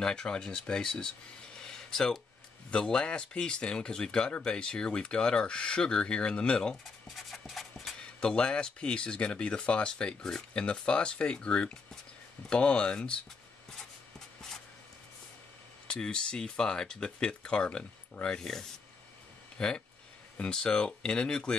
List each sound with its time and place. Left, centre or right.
0.0 s speech: left
1.7 s a sound: centre
2.7 s speech: left
7.2 s a sound: centre
8.2 s speech: left
15.9 s speech: left
19.6 s speech: centre